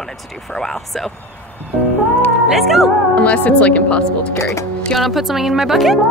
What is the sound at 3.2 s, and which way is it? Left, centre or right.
Speech, left.